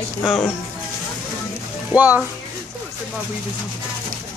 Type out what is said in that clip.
Oh. Why?